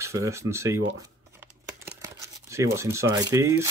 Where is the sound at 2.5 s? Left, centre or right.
Centre.